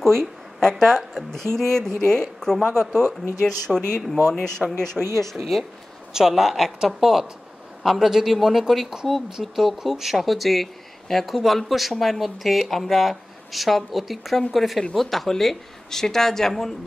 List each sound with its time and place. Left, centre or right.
0.2 s speech: centre
6.1 s speech: centre